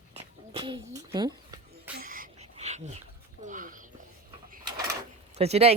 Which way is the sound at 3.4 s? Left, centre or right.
Right.